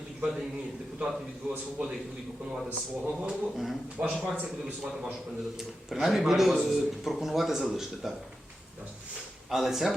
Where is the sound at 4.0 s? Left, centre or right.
Right.